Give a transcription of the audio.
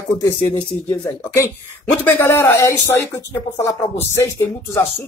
Acontecer nesses dias aí, ok? Muito bem, galera, é isso aí que eu tinha para falar para vocês. Tem muitos assuntos.